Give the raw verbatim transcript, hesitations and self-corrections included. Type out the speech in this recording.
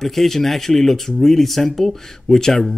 Application actually looks really simple, which I